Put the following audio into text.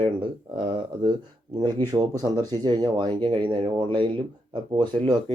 ഉണ്ട്. അത് നിങ്ങൾക്ക് ഈ ഷോപ്പ് സന്ദർശിച്ച് കഴിഞ്ഞാൽ വാങ്ങിക്കാൻ കഴിയുന്നതാണ്. ഓൺലൈനിലും പോസ്റ്റലിലും ഒക്കെ.